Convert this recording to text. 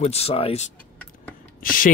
Size shape.